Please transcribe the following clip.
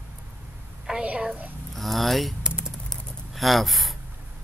I have. I have.